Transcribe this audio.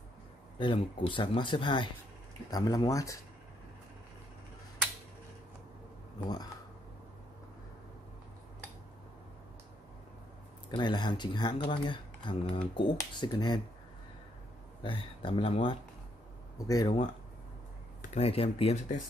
Đây là một củ sạc MagSafe 2 85W, đúng không ạ? Cái này là hàng chính hãng các bác nhé, hàng cũ second hand. Đây, 85W. Ok đúng không ạ? Cái này thì em tí em sẽ test.